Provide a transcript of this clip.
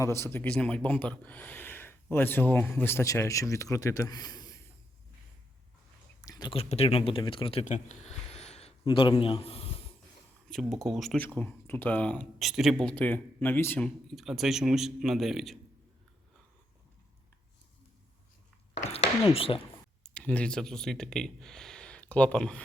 Треба все-таки знімати бампер, але цього вистачає, щоб відкрутити. Також потрібно буде відкрутити до ремня цю бокову штучку. Тут 4 болти на 8, а цей чомусь на 9. Ну і все. Дивіться, тут стоїть такий клапан.